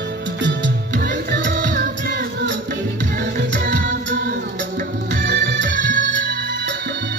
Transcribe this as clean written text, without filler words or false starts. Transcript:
मैं तो प्रभु के घर जाबो।